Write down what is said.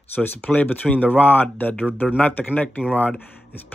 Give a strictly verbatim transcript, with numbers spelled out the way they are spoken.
So it's a play between the rod, that they're, they're not the connecting rod. It's